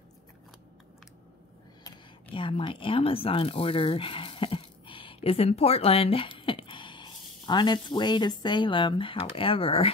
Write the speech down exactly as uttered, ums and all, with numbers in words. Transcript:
Yeah, my Amazon order is in Portland on its way to Salem. However,